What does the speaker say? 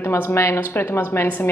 Προετοιμασμένος, προετοιμασμένη σε μια